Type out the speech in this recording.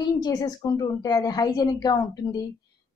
Clean చేసేసుకుంటూ ఉంటే అది హైజెనిక్గా ఉంటుంది.